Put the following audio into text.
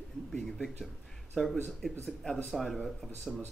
being a victim. So it was the other side of a similar